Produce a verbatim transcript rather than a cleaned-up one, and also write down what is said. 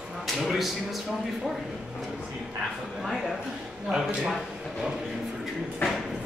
Nobody's seen this film before? I've seen half of it. Might have. No, Okay. Well, you're in for a treat.